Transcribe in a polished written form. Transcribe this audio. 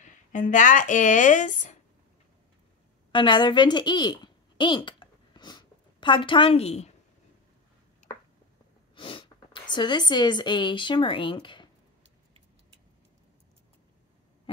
And that is another Vinta ink, Pagtangi. So this is a shimmer ink.